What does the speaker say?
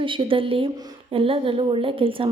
ವಿಷಯದಲ್ಲಿ ಎಲ್ಲದರಲ್ಲೂ ಒಳ್ಳೆ ಕೆಲಸ.